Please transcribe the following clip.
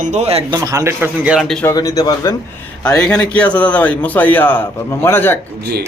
একদম 100% গ্যারান্টি সহকারে নিতে পারবেন। আর এখানে কি আছে দাদা ভাই? মশা ইয়া ময়না যাক। জি।